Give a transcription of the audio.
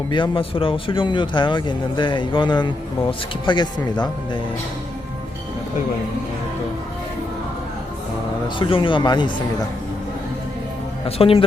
미얀마 술하고 술 종류 다양하게 있는데 이거는 뭐 skip하겠습니다. 네. 아이고, 또 술 종류가 많이 있습니다. 손님들.